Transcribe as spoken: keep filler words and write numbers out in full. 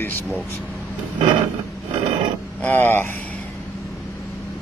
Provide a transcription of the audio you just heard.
Smokes. Ah.